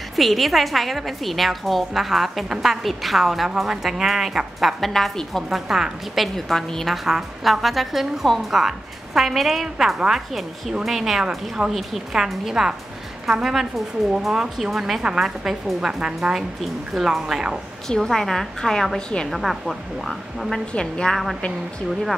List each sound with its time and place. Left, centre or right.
0.1 s a woman's voice: centre
4.7 s a woman's voice: centre
7.1 s a woman's voice: centre
11.2 s speech: centre
11.7 s a woman's voice: centre
17.8 s a woman's voice: centre
19.3 s a woman's voice: centre
20.7 s a woman's voice: centre